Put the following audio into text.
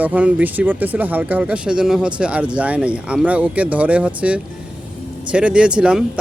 তখন বৃষ্টি পড়তেছিল হালকা হালকা, সেজন্য হচ্ছে আর যায় নাই। আমরা ওকে ধরে হচ্ছে ছেড়ে দিয়েছিলাম।